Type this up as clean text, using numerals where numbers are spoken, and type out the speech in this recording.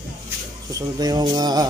Susunod na yung